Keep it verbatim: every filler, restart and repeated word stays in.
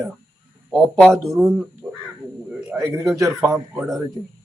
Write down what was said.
ओपा धरून agriculture form कोडाराचे.